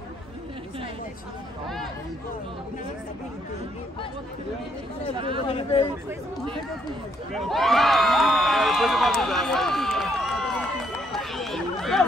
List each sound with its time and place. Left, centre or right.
5.1 s speech: centre
5.5 s speech: centre
7.3 s crowd: centre